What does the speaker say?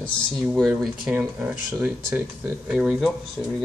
Let's see where we can actually take the, here we go. So we